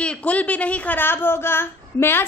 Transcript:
बिल्कुल भी नहीं ख़राब होगा। मैं आज